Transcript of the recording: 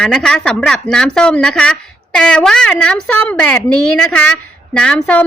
นะคะสำหรับน้ำส้มนะคะ แต่ว่าน้ำส้มแบบนี้นะคะ น้ำส้ม